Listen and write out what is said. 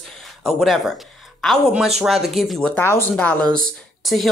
or whatever. I would much rather give you $1,000 to help.